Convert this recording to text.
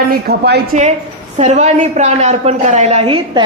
खपायचे, सर्वांनी प्राण अर्पण करायलाही तयार.